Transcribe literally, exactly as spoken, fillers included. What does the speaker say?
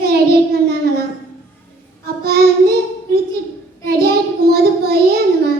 Ready ஆகிட்டு வந்தாங்களாம். அப்போ வந்து குளிச்சு ரெடி ஆகிட்டு இருக்கும்போது போய் அந்த ம-